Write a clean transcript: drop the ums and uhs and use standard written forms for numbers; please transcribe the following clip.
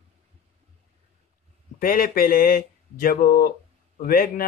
पहले पहले जब वैगनर।